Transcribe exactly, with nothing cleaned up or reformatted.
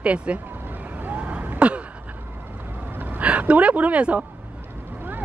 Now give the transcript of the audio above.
댄스. 노래 부르면서.